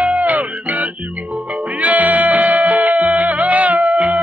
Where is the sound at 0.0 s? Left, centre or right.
Right.